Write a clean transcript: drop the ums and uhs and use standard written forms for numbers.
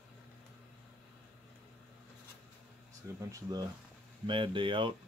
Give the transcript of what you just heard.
It's like a bunch of the Mad Day Out.